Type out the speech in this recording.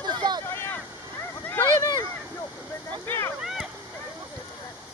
Play him in!